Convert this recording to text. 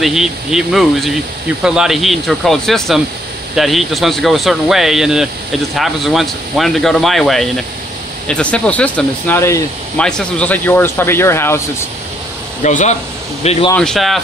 The heat moves. If you put a lot of heat into a cold system, that heat just wants to go a certain way, and it just happens to wanted to go to my way. And it's a simple system. It's not a, my system's just like yours, probably at your house. It goes up, big long shaft.